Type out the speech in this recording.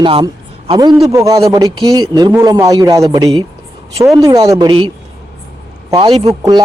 நாம் அமிழ்ந்து போகாதபடிக்கு, நிர்மூலமாகிவிடாதபடி, சோர்ந்து விடாதபடி, பாதிப்புக்குள்ளாகாதபடி.